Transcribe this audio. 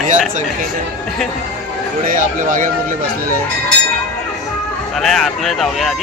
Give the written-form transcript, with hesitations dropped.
याच संख्येने पुढे आपले वाघ्या मुरली बसलेले आहे. चला, आतमध्ये जाऊया आधी.